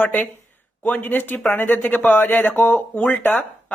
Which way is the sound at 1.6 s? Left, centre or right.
Left.